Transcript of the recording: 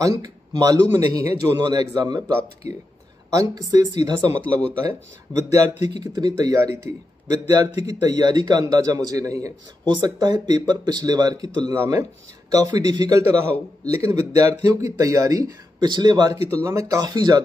अंक मालूम नहीं है जो उन्होंने एग्जाम में प्राप्त किए। अंक से सीधा सा मतलब होता है विद्यार्थी की कितनी तैयारी थी। विद्यार्थी की तैयारी का अंदाजा मुझे नहीं है। हो सकता है पेपर पिछले बार की तुलना में काफ़ी डिफिकल्ट रहा हो, लेकिन विद्यार्थियों की तैयारी पिछले बार की तुलना में काफ़ी ज़्यादा।